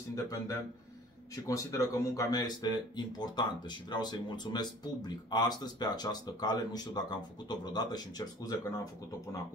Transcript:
Independent și consideră că munca mea este importantă și vreau să-i mulțumesc public astăzi pe această cale. Nu știu dacă am făcut-o vreodată și îmi cer scuze că n-am făcut-o până acum.